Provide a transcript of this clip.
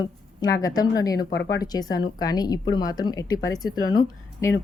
నా గతంలో నేను పొరపాటు చేశాను, కానీ ఇప్పుడు మాత్రం ఎట్టి పరిస్థితుల్లోనూ నేను.